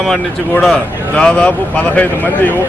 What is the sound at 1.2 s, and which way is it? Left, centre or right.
Speech, centre.